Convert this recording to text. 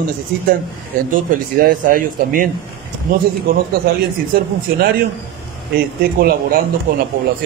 Necesitan, entonces felicidades a ellos también. No sé si conozcas a alguien sin ser funcionario, esté colaborando con la población.